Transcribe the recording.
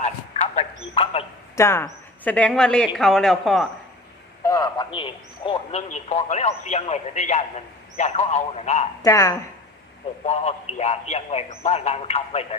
คำละกีบคำละ จ้าแสดงว่าเลขเขาแล้วพ่อ เออบัดนี้โคตรนึงอีกพอก็เลยเอาเสียงไว้แต่ได้ย่านมันย่านเขาเอาน่ะนะ จ้า เออพอเอาเสียเสียงไว้กับบ้านนางทับไว้แต่